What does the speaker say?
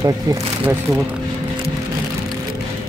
Таких красивых.